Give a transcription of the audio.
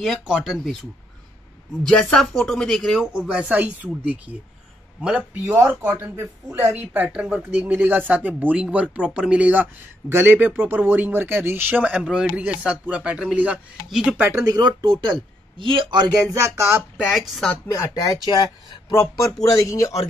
ये कॉटन पे सूट, जैसा फोटो में देख रहे हो वैसा ही सूट देखिए, मतलब प्योर कॉटन पे full heavy pattern work देख मिलेगा, साथ में boring work proper मिलेगा, गले पे proper boring work है, रेशम एम्ब्रॉयडरी के साथ पूरा पैटर्न मिलेगा। ये जो पैटर्न देख रहे हो टोटल, ये ऑर्गेन्जा का पैच साथ में अटैच है, प्रॉपर पूरा देखेंगे।